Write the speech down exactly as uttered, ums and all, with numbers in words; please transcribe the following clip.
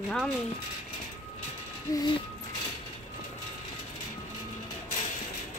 Yummy.